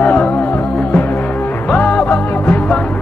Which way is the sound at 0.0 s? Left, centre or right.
Centre.